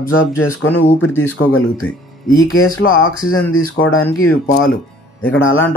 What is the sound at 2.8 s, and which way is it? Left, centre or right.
Speech, left.